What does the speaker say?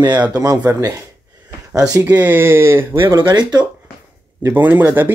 A tomar un fernet. Así que voy a colocar esto. Le ponemos la tapita.